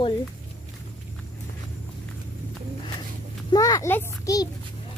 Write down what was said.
Ma, let's skip.